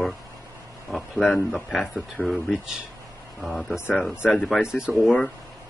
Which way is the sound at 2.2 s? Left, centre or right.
Centre.